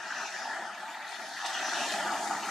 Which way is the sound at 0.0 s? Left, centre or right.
Centre.